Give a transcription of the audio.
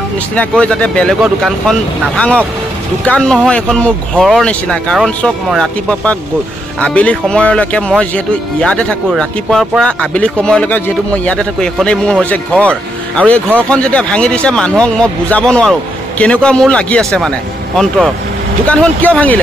নিচিনাকৈ যাতে বেলেগৰ দোকানখন নাভাঙক। দোকান নহয়, এইখন মোৰ ঘৰৰ নিচিনা। কাৰণ চাওক, মই ৰাতিপুৱাৰ পৰা আবেলি সময়লৈকে মই যিহেতু ইয়াতে থাকোঁ, ৰাতিপুৱাৰ পৰা আবেলি সময়লৈকে যিহেতু মই ইয়াতে থাকোঁ, এইখনেই মোৰ হৈছে ঘৰ। আৰু এই ঘৰখন যেতিয়া ভাঙি দিছে, মানুহক মই বুজাব নোৱাৰোঁ কেনেকুৱা মোৰ লাগি আছে মানে অন্তৰ। দোকানখন কিয় ভাঙিলে?